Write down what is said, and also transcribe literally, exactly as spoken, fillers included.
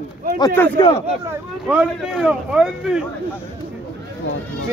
التسقى. هني هني.